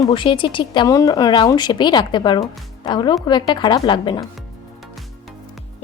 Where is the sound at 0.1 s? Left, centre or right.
Centre.